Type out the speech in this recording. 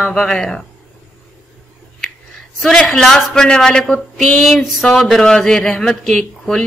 वगैरह। सूरह इखलास पढ़ने वाले को 300 दरवाजे रहमत के खोल।